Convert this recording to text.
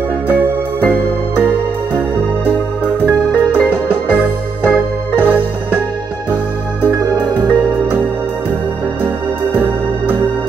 (no speech)